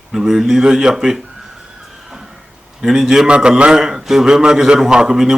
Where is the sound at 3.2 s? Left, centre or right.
Centre.